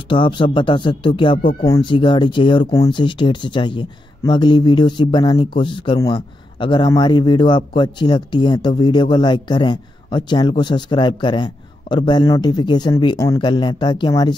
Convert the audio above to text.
तो आप सब बता सकते हो कि आपको कौन सी गाड़ी चाहिए और कौन से स्टेट से चाहिए। मैं अगली वीडियो से बनाने की कोशिश करूँगा। अगर हमारी वीडियो आपको अच्छी लगती है तो वीडियो को लाइक करें और चैनल को सब्सक्राइब करें और बेल नोटिफिकेशन भी ऑन कर लें ताकि हमारी।